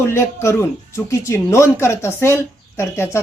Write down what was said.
उल्लेख करून चुकीची नोंद करत असेल तर त्याचा.